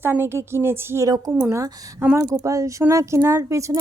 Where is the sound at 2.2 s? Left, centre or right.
Right.